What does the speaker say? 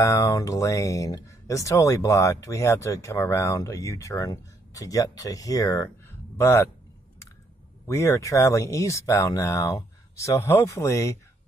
Lane is totally blocked. We had to come around a U-turn to get to here, but we are traveling eastbound now, so hopefully